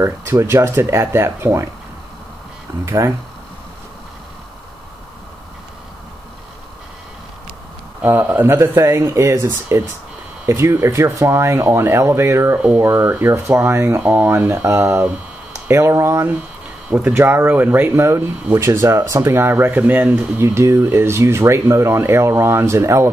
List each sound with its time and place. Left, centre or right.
0.0 s speech: right
2.8 s speech: right
8.0 s speech: right
20.3 s speech: right